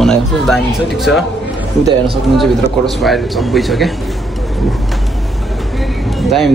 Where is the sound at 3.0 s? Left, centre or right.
Centre.